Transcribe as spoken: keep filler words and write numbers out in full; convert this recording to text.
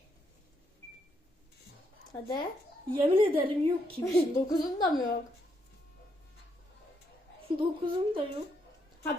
Hadi. Yemin ederim yok ki bir şey. Dokuzun da mı yok? Dokuzum da yok. Ha.